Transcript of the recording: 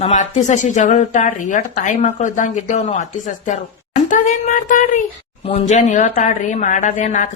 ನಮ್ಮ ಅತ್ತಿ ಸಸಿ ಜಗಳ ಇಟ್ಟಾಡ್ರಿ. ಎಟ್ ತಾಯಿ ಮಕ್ಳು ಇದ್ದಂಗ ಇದ್ದೇವ್ ನಾವು ಅತ್ತಿ ಸಸ್ತ್ಯಾರು. ಅಂತದೇನ್ ಮಾಡ್ತಾಳ್ರಿ? ಮುಂಜಾನೆ ಹೇಳ್ತಾಳ್ರಿ, ಮಾಡದೇ ನಾಲ್ಕು.